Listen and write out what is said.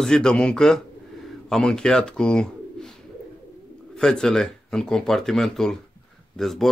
Zi de muncă, am încheiat cu fețele în compartimentul de zbor.